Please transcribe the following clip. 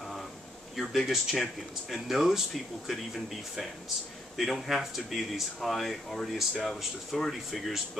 Your biggest champions. And those people could even be fans. They don't have to be these high, already established authority figures.